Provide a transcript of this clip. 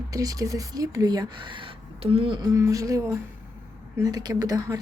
Трішки засліплює, тому, можливо, не таке буде гарне.